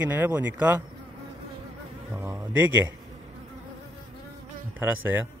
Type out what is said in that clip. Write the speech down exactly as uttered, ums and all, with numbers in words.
확인을 해보니까 어, 네 개 달았어요.